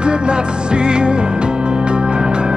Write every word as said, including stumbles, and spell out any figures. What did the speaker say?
Did not see you.